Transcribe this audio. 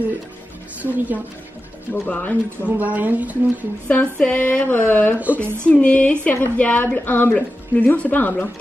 Souriant. Bon bah rien du tout. Bon bah rien du tout non plus. Sincère, obstiné, serviable, humble. Le lion c'est pas humble. Hein.